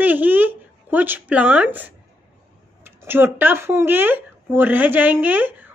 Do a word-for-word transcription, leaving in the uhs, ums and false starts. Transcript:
ही कुछ प्लांट्स जो टफ होंगे वो रह जाएंगे।